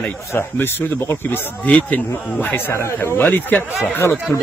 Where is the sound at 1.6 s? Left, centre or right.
Left.